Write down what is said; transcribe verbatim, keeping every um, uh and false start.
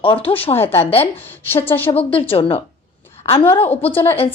অর্থ সহায়তা দেন স্বেচ্ছাসেবকদের জন্য। আনোয়ারা উপজেলার।